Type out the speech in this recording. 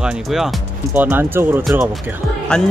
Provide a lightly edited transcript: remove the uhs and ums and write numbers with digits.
관이고요. 한번 안쪽으로 들어가 볼게요.